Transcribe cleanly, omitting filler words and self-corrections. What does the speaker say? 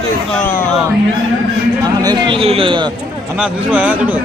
National అన్న చూసావా చూడు.